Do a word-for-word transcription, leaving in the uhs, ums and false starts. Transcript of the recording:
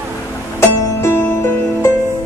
(no speech)